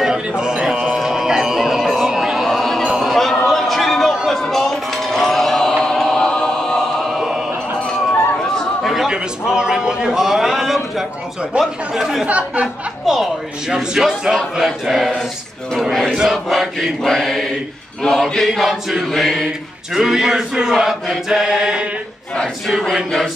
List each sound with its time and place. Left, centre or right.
0.4 s a sound: centre
7.1 s music: centre
8.8 s a sound: centre
11.5 s speech: right
11.9 s chant: centre
12.3 s speech: right
13.0 s a man's voice: centre
15.9 s mantra: centre
16.2 s chant: centre
17.0 s mantra: centre
18.0 s chant: centre
19.9 s male singing: centre
22.7 s chant: centre